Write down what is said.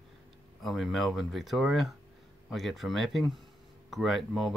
I'm in Melbourne, Victoria. I get from Epping. Great mob.